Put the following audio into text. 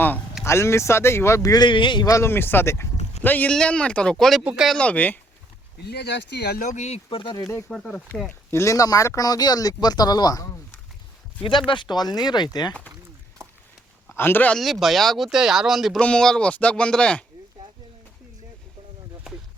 ಅಲ್ಲಿ ಮಿಸ್ ಆದೆ, ಇವಾಗ ಬೀಳಿವಿ, ಇವಾಗಲೂ ಮಿಸ್ ಆದೆ. ಇಲ್ಲ, ಇಲ್ಲೇನು ಮಾಡ್ತಾರೋ? ಕೋಳಿ ಪುಕ್ಕ ಎಲ್ಲ ಅವಿ. ಇಲ್ಲೇ ಜಾಸ್ತಿ, ಅಲ್ಲೋಗಿ ಇಕ್ ಬರ್ತಾರೆ, ರೆಡಿ ಇಕ್ ಬರ್ತಾರೆ ಅಷ್ಟೇ. ಇಲ್ಲಿಂದ ಮಾಡ್ಕೊಂಡು ಹೋಗಿ ಅಲ್ಲಿ ಇಕ್ ಬರ್ತಾರಲ್ವಾ? ಇದೇ ಬೆಸ್ಟು. ಅಲ್ಲಿ ನೀರು ಐತೆ ಅಂದರೆ ಅಲ್ಲಿ ಭಯ ಆಗುತ್ತೆ, ಯಾರೋ ಒಂದು ಇಬ್ರು ಮೂವರು ಹೊಸ್ದಾಗ ಬಂದರೆ.